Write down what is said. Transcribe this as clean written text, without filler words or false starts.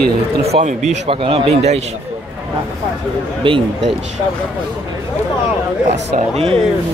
Transforma em bicho pra caramba, bem 10. Bem 10. Passarinho.